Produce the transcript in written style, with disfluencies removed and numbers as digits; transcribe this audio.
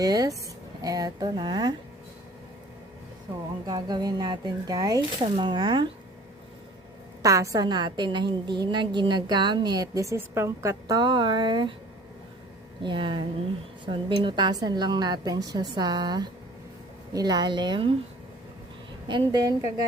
Is, eto na. So, ang gagawin natin, guys, sa mga tasa natin na hindi na ginagamit. This is from Qatar. Yan. So, binutasan lang natin siya sa ilalim. And then, kagaya